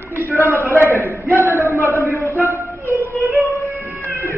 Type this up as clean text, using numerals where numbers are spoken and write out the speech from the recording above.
İş göre mesele gelir. Ya sen de bunlardan biri olsan?